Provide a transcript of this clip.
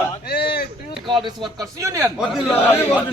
Collieries workers union.